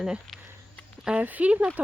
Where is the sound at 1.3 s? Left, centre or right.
Right.